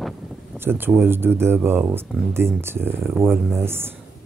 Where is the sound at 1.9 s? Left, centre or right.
Right.